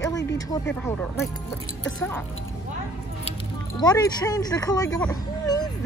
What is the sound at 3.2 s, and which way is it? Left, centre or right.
Speech, centre.